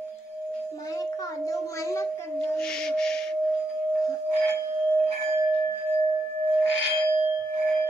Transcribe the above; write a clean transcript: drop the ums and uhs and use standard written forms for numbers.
ไม่ขอดูมันนะกันดู